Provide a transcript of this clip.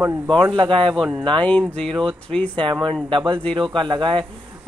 Bond लगा है वो 903700 का लगा है।